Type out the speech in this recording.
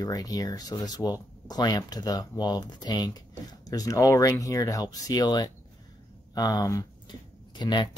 Right here, so this will clamp to the wall of the tank. There's an O-ring here to help seal it. Connect.